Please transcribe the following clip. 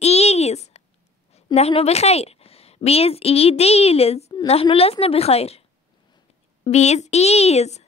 İyiyiz. نحن بخير. Biz iyi değiliz. نحن لسنا بخير. Biz iyiyiz.